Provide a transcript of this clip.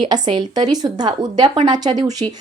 असेल तरीसुद्धा उद्यापनाच्या दिवशी.